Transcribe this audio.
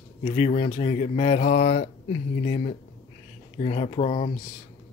Your VRAMs are going to get mad hot, you name it. You're going to have problems.